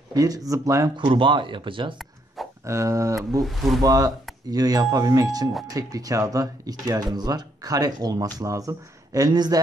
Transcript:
Bir zıplayan kurbağa yapacağız. Bu kurbağayı yapabilmek için tek bir kağıda ihtiyacınız var. Kare olması lazım. Elinizde.